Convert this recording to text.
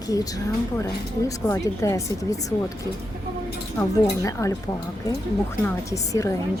Такі джемпери і в складі 10% вовни альпаки, мохнаті сіренькі.